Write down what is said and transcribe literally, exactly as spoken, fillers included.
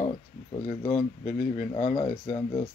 Because they don't believe in Allah as they understand.